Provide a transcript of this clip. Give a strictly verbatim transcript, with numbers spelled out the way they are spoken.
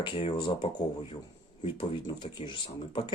Я його запаковую відповідно в такий же самий пакет.